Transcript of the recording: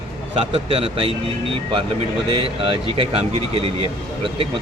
सातत्यानं ताईंनी पार्लमेंटमध्ये जी काही कामगिरी केलेली आहे, प्रत्येक.